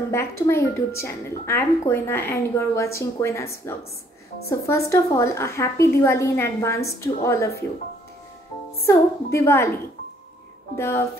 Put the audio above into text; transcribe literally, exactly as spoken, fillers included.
Back to my YouTube channel. I am Koena and you are watching Koena's Vlogs. So first of all, a happy Diwali in advance to all of you. So Diwali, the